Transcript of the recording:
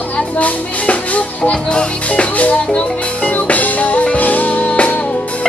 I don't mean to, I don't mean to, I don't mean to, but I love.